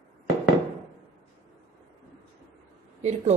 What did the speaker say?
ഈ ഒരു